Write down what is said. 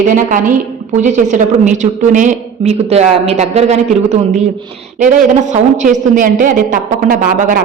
ఏదైనా కానీ పూజ చేసేటప్పుడు మీ చుట్టూనే మీ దగ్గరగానే తిరుగుతుంది లేదా ఏదైనా సౌండ్ చేస్తుంది అంటే అది తప్పకుండా బాబాగారు.